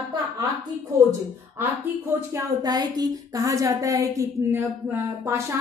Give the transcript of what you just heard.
आपका आग की खोज, आग की खोज क्या होता है कि कहा जाता है कि पाषाण।